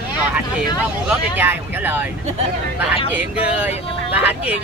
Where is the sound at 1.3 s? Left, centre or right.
Centre.